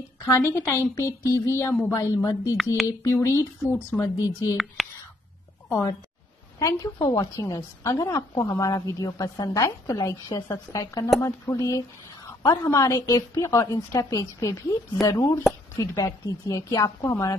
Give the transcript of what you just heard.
खाने के टाइम पे टीवी या मोबाइल मत दीजिए, प्यूरीड फूड्स मत दीजिए। और thank you for watching us. अगर आपको हमारा वीडियो पसंद आए तो like, share, subscribe करना मत भूलिए और हमारे FB और इंस्टा पेज पे भी जरूर फीडबैक दीजिए कि आपको हमारा।